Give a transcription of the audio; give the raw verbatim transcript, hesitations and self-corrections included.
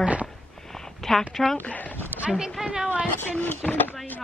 Tack trunk. I think I know why Finn was doing the bunny hop.